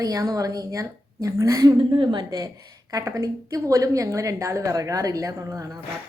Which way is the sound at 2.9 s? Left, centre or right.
Right.